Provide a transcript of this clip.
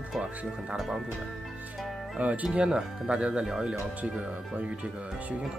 破是有很大的帮助的。今天呢，跟大家再聊一聊这个关于这个修行。